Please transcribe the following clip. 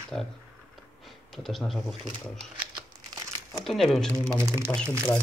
Tak. To też nasza powtórka już. A to nie wiem, czy my mamy ten Passion Price.